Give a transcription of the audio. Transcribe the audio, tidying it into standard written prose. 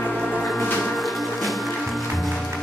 (no speech)